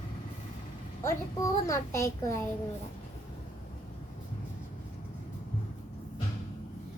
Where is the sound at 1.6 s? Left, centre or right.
Centre.